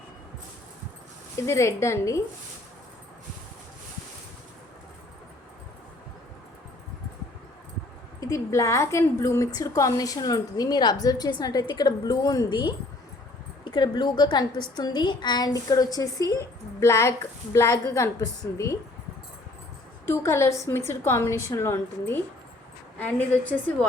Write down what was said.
ఇది రెడ్ అండి. ఇది black and blue mixed కాంబినేషన్లో ఉంటుంది. మీరు అబ్జర్వ్ చేసినట్టయితే ఇక్కడ బ్లూ ఉంది, ఇక్కడ బ్లూగా కనిపిస్తుంది. అండ్ ఇక్కడ వచ్చేసి బ్లాక్గా కనిపిస్తుంది. Two colours mixed కాంబినేషన్లో ఉంటుంది. అండ్ ఇది వచ్చేసి.